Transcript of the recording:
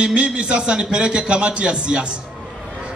Mimi sasa nipeleke kamati ya siasa.